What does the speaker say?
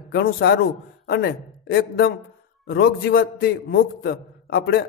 ઘણું સારું અને એકદમ રોગ જીવાતથી મુક્ત આપણે.